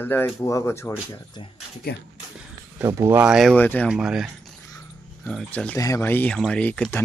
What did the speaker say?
चलते भाई बुआ को छोड़ के आते हैं, ठीक है। तो बुआ आए हुए थे हमारे, चलते हैं भाई हमारे एक धन।